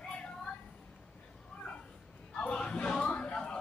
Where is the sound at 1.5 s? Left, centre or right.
Centre.